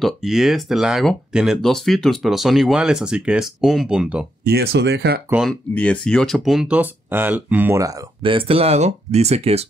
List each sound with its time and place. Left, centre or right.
0.0 s speech: centre
4.5 s speech: right
5.3 s speech: centre; by 9.7 s right